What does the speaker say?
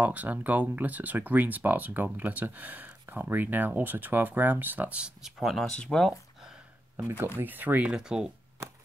And golden glitter. So green sparks and golden glitter. Can't read now. Also 12 grams. That's quite nice as well. Then we've got the three little